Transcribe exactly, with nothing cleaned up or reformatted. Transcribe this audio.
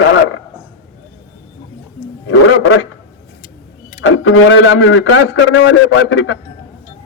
राहणार. एवढं भ्रष्ट. आणि तुम्ही म्हणाले आम्ही विकास करने वाले पाथरी का.